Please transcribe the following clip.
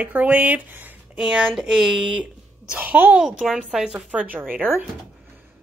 Microwave and a tall dorm size refrigerator.